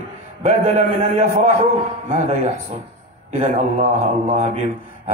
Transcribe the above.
بدلا من أن يفرحوا ماذا يحصل؟ إذن الله الله بهم.